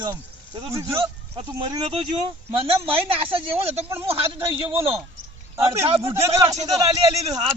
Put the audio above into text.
એ તો ઠીક છે. આ તું મરી નતો જ્યો? મને મહી નાશા જેવો જ હતો, પણ હું હાથ થઈ ગયો, બોલો. અમે બુઢે તો ઓક્સિજન આલી આલી.